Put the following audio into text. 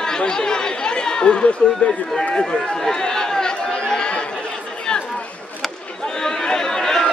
大平総理大臣も。